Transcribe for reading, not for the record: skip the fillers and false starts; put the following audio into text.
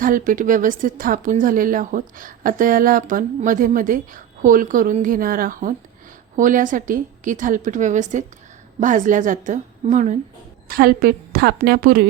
थालपीठ व्यवस्थित थापून झालेलं आहोत. आता याला आपण मध्ये मध्ये होल करून घेणार आहोत. होल यासाठी की थालपीठ व्यवस्थित भाजल्या जातं म्हणून. थालपीठ थापण्यापूर्वी.